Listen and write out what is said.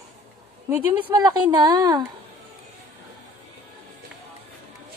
Medyo mas malaki na.